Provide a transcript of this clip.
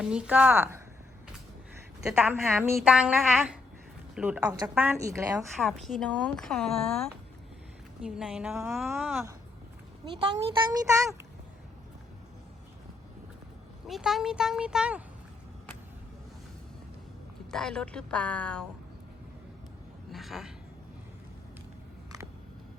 วันนี้ก็ จะตามหามีตังนะคะ หลุดออกจากบ้านอีกแล้วค่ะ พี่น้องค่ะ อยู่ไหนเนาะ มีตังมีตังมีตัง มีตังมีตังมีตัง อยู่ใต้รถหรือเปล่า นะคะ